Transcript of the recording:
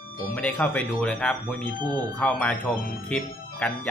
ผมไม่ได้เข้าไปดูเลยครับมีผู้เข้ามาชมคลิปกัน